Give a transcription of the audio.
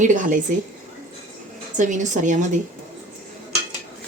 मीठ घालायचे चवीनुसार यामध्ये.